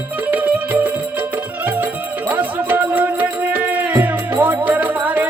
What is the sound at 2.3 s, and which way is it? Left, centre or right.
Music, right.